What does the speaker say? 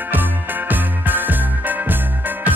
(no speech)